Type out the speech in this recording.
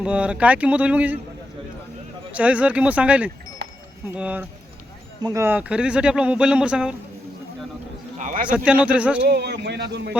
बरं, काय किंमत होईल मग याची? 40,000 किंमत सांगायले. बरं, मग खरेदीसाठी आपला मोबाईल नंबर सांगा बरं. 9763. महिना 2 महिने.